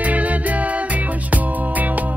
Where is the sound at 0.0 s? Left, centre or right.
Right.